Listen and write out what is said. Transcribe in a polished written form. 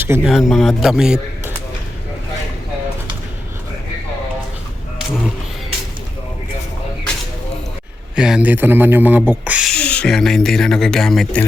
Ganyan, mga damit. Yan, dito naman yung mga books. Yan, na hindi na nagagamit nila.